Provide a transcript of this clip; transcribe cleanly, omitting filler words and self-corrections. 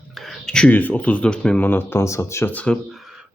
234 min manatdan satışa çıxıb.